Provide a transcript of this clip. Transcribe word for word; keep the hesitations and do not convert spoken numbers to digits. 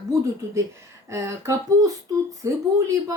Буду туди е, капусту, цибулі.